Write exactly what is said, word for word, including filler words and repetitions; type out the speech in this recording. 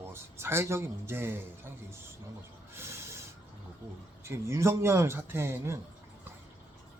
사회적인 문제 상에서 있을 수 있는 거죠. 그런 거고 지금 윤석열 사태는.